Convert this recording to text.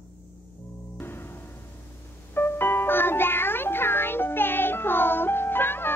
A Valentine's Day poem from